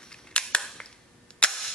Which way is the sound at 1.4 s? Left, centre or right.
Left.